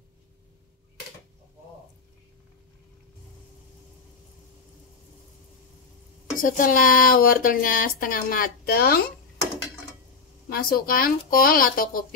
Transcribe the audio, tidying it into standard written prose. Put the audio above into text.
Setelah wortelnya setengah mateng, masukkan kol atau kopi.